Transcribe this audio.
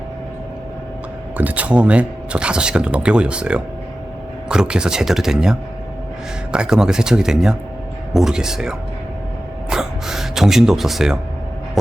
근데 처음에 저 5시간도 넘게 걸렸어요. 그렇게 해서 제대로 됐냐? 깔끔하게 세척이 됐냐? 모르겠어요. 정신도 없었어요.